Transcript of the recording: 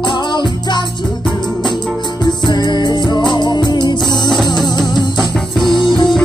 All you got to do is say so.